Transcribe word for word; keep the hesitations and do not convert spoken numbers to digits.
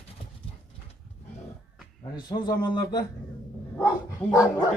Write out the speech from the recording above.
Yani son zamanlarda bulduğumuz.